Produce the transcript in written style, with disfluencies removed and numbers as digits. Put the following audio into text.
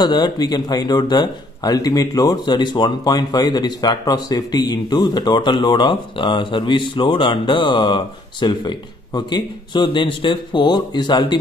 That we can find out the ultimate load, that is 1.5, that is factor of safety into the total load of service load and self weight. Okay, so then step 4 is ultimate.